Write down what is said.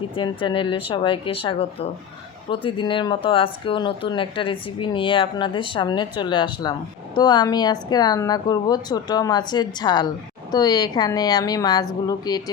Kitchen চ্যানেলে সবাইকে স্বাগত। প্রতিদিনের মতো আজকেও নতুন একটা রেসিপি নিয়ে আপনাদের সামনে চলে আসলাম। তো আমি আজকে রান্না করব ছোট মাছের ঝাল। তো এখানে আমি মাছগুলো কেটে